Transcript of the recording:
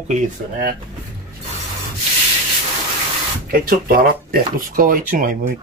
くいいですよね。はい、ちょっと洗って、薄皮1枚剥い